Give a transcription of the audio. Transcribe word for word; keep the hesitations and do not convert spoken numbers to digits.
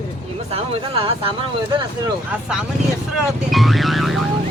ನಿಮ್ಮ ಸಾಮಾನು ಒಯ್ದಲ್ಲ, ಸಾಮಾನು ಒಯ್ದನ ಹೆಸರು. ಆ ಸಾಮಾನ್ಯ ಹೆಸರು ಹೇಳ್ತೀನಿ.